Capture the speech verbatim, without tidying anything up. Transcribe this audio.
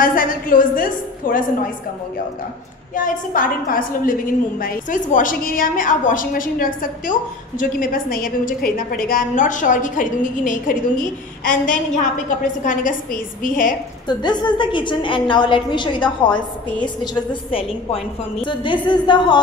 Once I will close this, थोड़ा सा noise कम हो गया होगा। Yeah, it's a part and parcel of living in Mumbai. So इस वॉशिंग एरिया में आप वॉशिंग मशीन रख सकते हो, जो कि मेरे पास नहीं है, अभी मुझे खरीदना पड़ेगा। I am not sure कि खरीदूंगी कि नहीं खरीदूंगी। एंड then यहाँ पे कपड़े सुखाने का स्पेस भी है। So this was the kitchen and now let me show you the hall space, which was the selling point for me. So this is the hall.